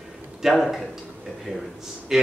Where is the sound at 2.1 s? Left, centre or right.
Centre.